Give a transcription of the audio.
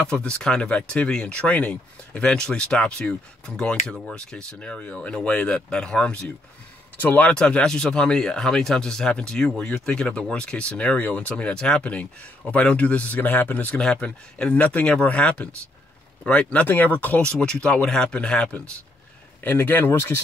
Of this kind of activity and training eventually stops you from going to the worst case scenario in a way that harms you. So a lot of times, ask yourself how many times this has happened to you where you're thinking of the worst case scenario and something that's happening. Or if I don't do this, it's going to happen, it's going to happen, and nothing ever happens, right? Nothing ever close to what you thought would happen happens. And again, worst case